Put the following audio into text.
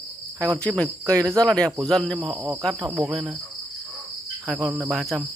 Hai con chip này cây nó rất là đẹp của dân nhưng mà họ cắt họ buộc lên này. Hai con này 300.